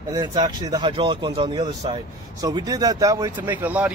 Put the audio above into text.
and then it's actually the hydraulic ones on the other side. So we did that that way to make it a lot